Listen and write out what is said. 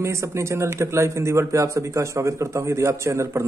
मैं इस अपने channel tech life Hindi world पे आप सभी का स्वागत करता हूं। यदि आप चैनल पर